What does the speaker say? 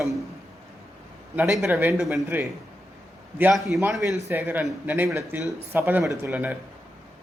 நடைபெற வேண்டும் என்று தியாகி இமானுவேல் சேகரன் நினைவிடத்தில் சபதம் எடுத்துள்ளனர்.